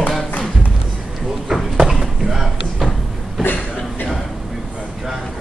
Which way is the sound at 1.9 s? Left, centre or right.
Centre.